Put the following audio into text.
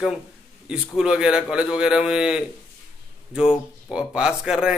कम school वगैरह college वगैरह में जो पास कर रहे हैं।